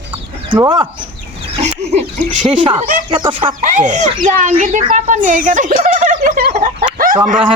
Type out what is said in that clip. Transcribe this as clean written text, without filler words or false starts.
ও সেই স্বাদ, এত স্বাদ কে? জাহাঙ্গীর দিয়ে পাতা নিয়ে গেলে। তো আমরা।